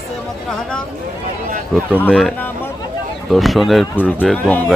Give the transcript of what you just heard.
প্রথমে দর্শনের পূর্বে গঙ্গা।